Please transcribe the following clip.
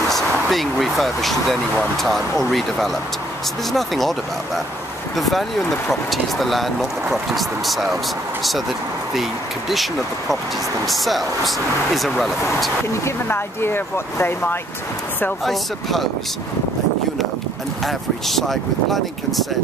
Being refurbished at any one time or redeveloped. So there's nothing odd about that. The value in the property is the land, not the properties themselves. So that the condition of the properties themselves is irrelevant. Can you give an idea of what they might sell for? I suppose, you know, an average site with planning consent.